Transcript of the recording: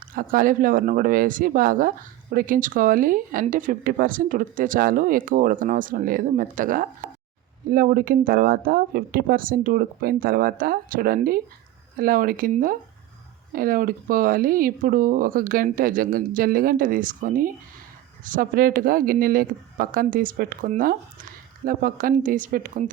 ఆ కాలీఫ్లవర్ను కూడా వేసి బాగా ఉడికించుకోవాలి. అంటే 50% ఉడికితే చాలు, ఎక్కువ ఉడకనవసరం లేదు, మెత్తగా. ఇలా ఉడికిన తర్వాత 50% ఉడికిపోయిన తర్వాత చూడండి ఎలా ఉడికిందో, ఇలా ఉడికిపోవాలి. ఇప్పుడు ఒక గంట జల్లిగంట తీసుకొని సపరేట్గా గిన్నెలోకి పక్కన తీసి పెట్టుకుందాం. ఇలా పక్కన తీసి పెట్టుకున్న.